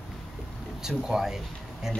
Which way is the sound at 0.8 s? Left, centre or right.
Centre.